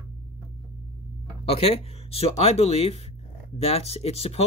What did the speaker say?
Okay, so I believe that it's supposed